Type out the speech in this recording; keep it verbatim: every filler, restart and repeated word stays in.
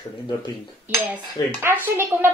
The pink. Yes. Shrimp. Actually, kung